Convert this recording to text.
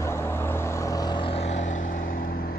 (no speech)